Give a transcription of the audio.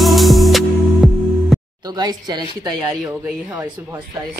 तो guys challenge की तैयारी हो गई है और इसमें बहुत सारे।